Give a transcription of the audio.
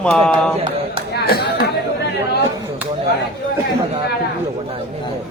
ပါ။ စောစောနဲ့ဘက်ကပြပြီးဝနာနဲ့။